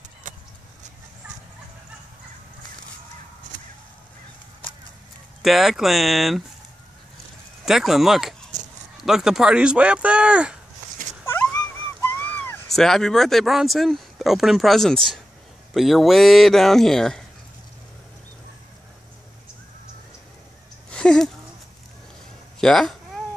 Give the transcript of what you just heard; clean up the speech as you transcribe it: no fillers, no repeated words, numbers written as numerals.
Declan. Declan, look. Look, the party's way up there. Say happy birthday, Bronson. They're opening presents. But you're way down here. Yeah?